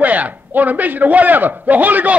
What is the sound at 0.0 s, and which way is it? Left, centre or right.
A man's voice, right.